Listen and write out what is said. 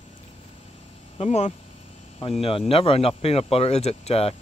Come on. I know, never enough peanut butter, is it, Jack?